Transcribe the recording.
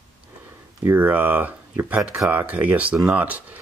Your petcock, I guess the nut,